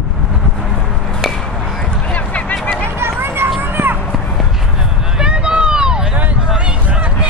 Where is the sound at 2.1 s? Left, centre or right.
Left.